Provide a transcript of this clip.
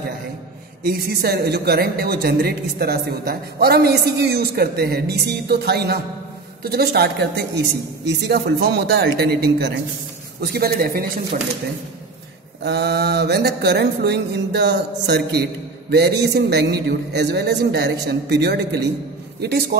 क्या है, AC sir जो करंट है वो जनरेट किस तरह से होता है और हम एसी क्यों यूज़ करते हैं, डीसी तो था ही ना। तो चलो स्टार्ट करते हैं एसी। एसी का फुल फॉर्म होता है अल्टरनेटिंग करंट। उसकी पहले डेफिनेशन पढ़ लेते हैं। When the current flowing in the circuit varies in magnitude as well as in direction periodically, it is called।